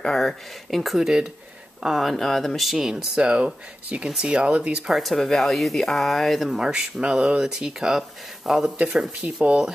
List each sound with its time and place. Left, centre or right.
0.0 s speech: centre
2.0 s speech: centre
3.2 s speech: centre
4.9 s speech: centre
6.6 s speech: centre
9.2 s speech: right